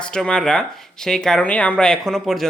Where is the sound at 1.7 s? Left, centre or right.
Centre.